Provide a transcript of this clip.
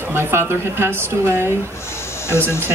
My father had passed away. I was in